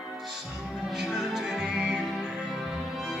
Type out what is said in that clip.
Some enchanted evening.